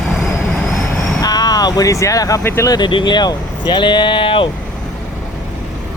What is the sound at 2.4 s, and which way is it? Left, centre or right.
Speech, left.